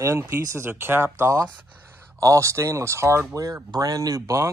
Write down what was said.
End pieces are capped off. All stainless hardware, brand new bunk.